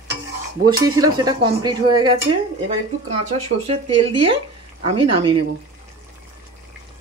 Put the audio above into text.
বসিয়েছিলাম সেটা কমপ্লিট হয়ে গেছে। এবার একটু কাঁচা সর্ষের তেল দিয়ে আমি নামিয়ে নেব।